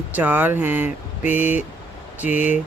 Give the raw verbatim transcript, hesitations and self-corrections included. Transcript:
चार हैं, पे, चे।